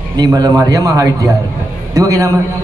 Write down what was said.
නිමල මරිය මහාවිද්‍යාලයට. දුවගේ නම?